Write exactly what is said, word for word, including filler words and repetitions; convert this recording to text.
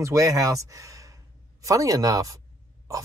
Warehouse. Funny enough, I've